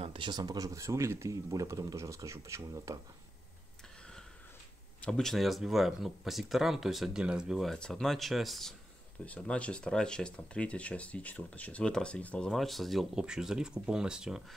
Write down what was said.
Сейчас вам покажу, как это все выглядит, и более потом тоже расскажу, почему именно так. Обычно я разбиваю, ну, по секторам, то есть отдельно разбивается одна часть, то есть одна часть, вторая часть, там третья часть и четвертая часть. В этот раз я не стал заморачиваться, сделал общую заливку полностью.